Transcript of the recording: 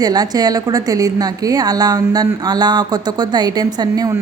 ఎలా చేయాలో కూడా తెలియదు నాకు. అలా కొత్త కొత్త ఐటమ్స్ అన్నీ.